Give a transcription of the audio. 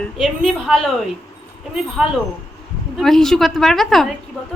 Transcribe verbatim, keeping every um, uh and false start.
এমনি ভালোই, এমনি ভালো, কিন্তু ও হিসু করতে পারবে তো? মানে কি বলতো?